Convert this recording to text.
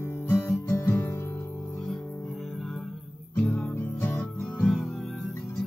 And I give up forever.